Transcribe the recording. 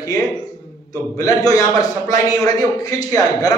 रखिए तो ब्लड जो यहाँ पर सप्लाई नहीं हो रही थी वो खिंच के आ गया, गर्म।